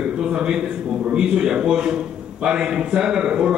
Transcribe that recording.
Respetuosamente su compromiso y apoyo para impulsar la reforma.